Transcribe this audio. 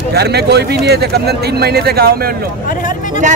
घर में कोई भी नहीं है, कम से कम 3 महीने से गांव में उन लोग।